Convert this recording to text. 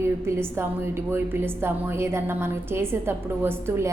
పిలుస్తాము, ఇటు పోయి పిలుస్తాము. ఏదన్నా మనం చేసేటప్పుడు వస్తువు.